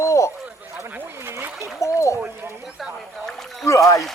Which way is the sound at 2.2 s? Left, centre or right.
Right.